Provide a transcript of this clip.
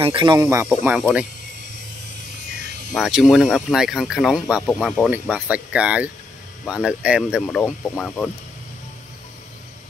ខាងក្នុងបាទពុកម៉ែបងប្អូននេះបាទជាមួយនឹងផ្នែកខាងក្នុងបាទពុកម៉ែបងប្អូននេះបាទសាច់កាវបាទនៅអែមតែម្ដងពុកម៉ែបងប្អូន។